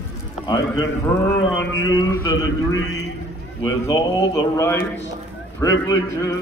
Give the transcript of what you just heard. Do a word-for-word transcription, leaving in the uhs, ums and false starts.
I confer on you the degree with all the rights, privileges,